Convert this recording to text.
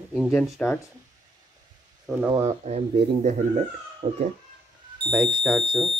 Engine starts. So now I am wearing the helmet. Okay, bike starts.